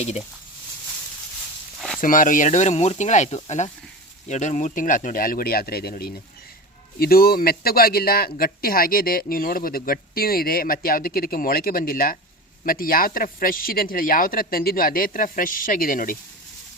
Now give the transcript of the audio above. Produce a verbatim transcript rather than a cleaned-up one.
ಹೇಗಿದೆ. ಸುಮಾರು ಎರಡೂವರೆ ಮೂರು ತಿಂಗಳಾಯಿತು ಅಲ್ಲ, ಎರಡೂವರೆ ಮೂರು ತಿಂಗಳಾಯ್ತು ನೋಡಿ. ಆಲೂಗಡ್ಡೆ ಯಾವ ಥರ ಇದೆ ನೋಡಿ. ಇನ್ನು ಇದು ಮೆತ್ತಗೂ ಆಗಿಲ್ಲ, ಗಟ್ಟಿ ಹಾಗೆ ಇದೆ. ನೀವು ನೋಡ್ಬೋದು, ಗಟ್ಟಿಯೂ ಇದೆ ಮತ್ತು ಯಾವುದಕ್ಕೆ ಇದಕ್ಕೆ ಮೊಳಕೆ ಬಂದಿಲ್ಲ. ಮತ್ತು ಯಾವ ಥರ ಫ್ರೆಶ್ ಇದೆ ಅಂತ ಹೇಳಿ, ಯಾವ ಥರ ತಂದಿದ್ವು ಅದೇ ಥರ ಫ್ರೆಶ್ ಆಗಿದೆ ನೋಡಿ.